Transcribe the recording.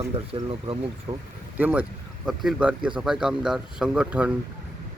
કામદાર સેલનો પ્રમુખ છું, તેમજ અખિલ ભારતીય સફાઈ કામદાર સંગઠન.